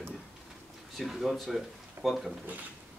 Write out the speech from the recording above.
Ситуация под контролем.